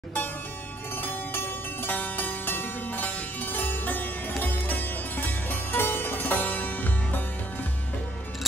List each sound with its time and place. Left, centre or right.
1.0 s music: left